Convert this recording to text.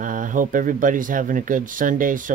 I hope everybody's having a good Sunday so